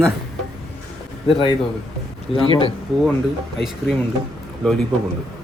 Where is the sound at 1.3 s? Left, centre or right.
Centre.